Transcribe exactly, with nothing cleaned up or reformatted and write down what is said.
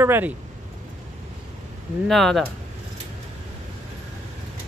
Already. Nada.